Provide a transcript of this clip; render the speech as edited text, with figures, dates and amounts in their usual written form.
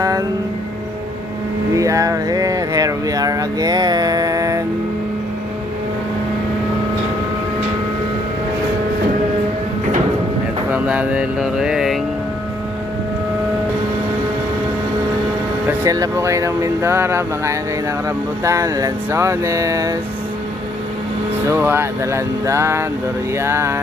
We are here, here we are again. And from Nanay Loreng. Pasyal na po kayo ng Mindoro, mangain kayo ng rambutan, lansones, suha, dalandan, durian.